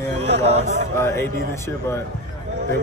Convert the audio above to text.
We lost AD this year, but they